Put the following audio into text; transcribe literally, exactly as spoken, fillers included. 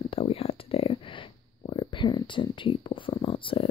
That we had today were parents and people from outside.